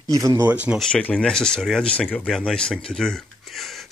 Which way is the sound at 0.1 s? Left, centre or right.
Right.